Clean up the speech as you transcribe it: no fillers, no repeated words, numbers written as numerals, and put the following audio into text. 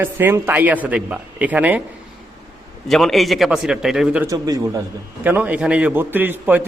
Same তাই আছে দেখবা। এখানে যেমন এই যে ক্যাপাসিটারটা, এটার ভিতরে 24 ভোল্ট আসবে। কেন? এখানে এই যে 32 35।